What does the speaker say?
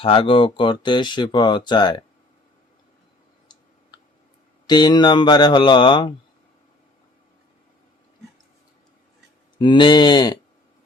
Sago করতে sheep চায়। 3 নম্বরে হলো নে।